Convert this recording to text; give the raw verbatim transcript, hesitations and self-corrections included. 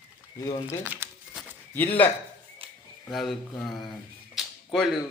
இது வந்து இல்லை, அதாவது கோயில்.